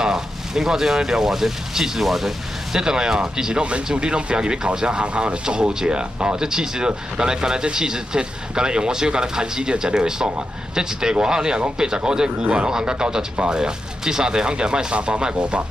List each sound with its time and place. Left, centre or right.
0.0 s speech: centre
2.8 s speech: right
3.6 s speech: right
5.0 s speech: right
5.4 s speech: right
6.4 s speech: right
12.4 s speech: right
12.6 s speech: right